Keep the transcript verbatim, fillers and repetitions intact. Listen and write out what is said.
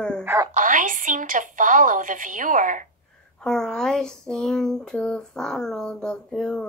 Her eyes seem to follow the viewer. Her eyes seem to follow the viewer.